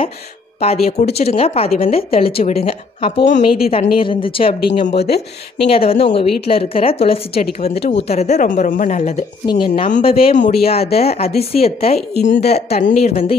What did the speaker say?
பாதியை குடிச்சிடுங்க, பாதி வந்து தெளித்து விடுங்க. அப்போவும் மீதி தண்ணீர் இருந்துச்சு அப்படிங்கும்போது நீங்கள் அதை வந்து உங்கள் வீட்டில் இருக்கிற துளசி செடிக்கு வந்துட்டு ஊற்றுறது ரொம்ப ரொம்ப நல்லது. நீங்கள் நம்பவே முடியாத அதிசயத்தை இந்த தண்ணீர் வந்து